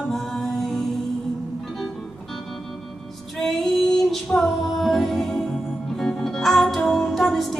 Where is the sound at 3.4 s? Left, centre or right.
Centre.